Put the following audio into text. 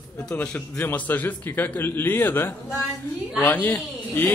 Это, значит, две массажистки, как Лия, да? Лани. Лани и...